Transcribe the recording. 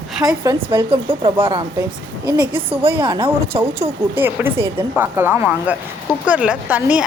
Hi friends, welcome to Prabha Ram Times. இன்றைக்கி சுவையான ஒரு சௌச்சௌ கூட்டு எப்படி செய்யுதுன்னு பார்க்கலாம் வாங்க. குக்கரில் தண்ணி